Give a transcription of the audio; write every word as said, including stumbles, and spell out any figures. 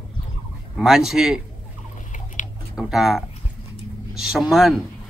मान्छे एउटा सम्मान।